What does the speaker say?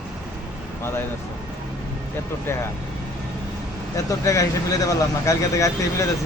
মাথায় নষ্ট। এত টাকা, এত টাকা হিসেবে মিলাতে পারলাম না। কালকে থেকে আজকে মিলাইতেছি।